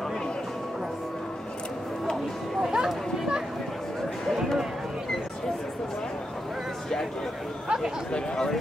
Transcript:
This jacket, the color.